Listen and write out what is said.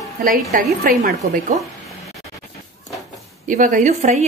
ಲೈಟಾಗಿ ಫ್ರೈ ಮಾಡ್ಕೋಬೇಕು. ಇವಾಗ ಇದು ಫ್ರೈ.